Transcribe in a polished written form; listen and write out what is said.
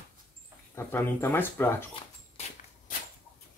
Tá, pra mim tá mais prático.